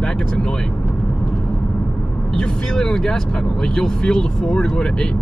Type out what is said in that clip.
That gets annoying. You feel it on the gas pedal. Like, you'll feel the 4 to go to 8.